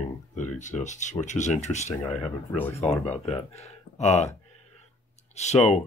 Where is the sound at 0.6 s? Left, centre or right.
Left.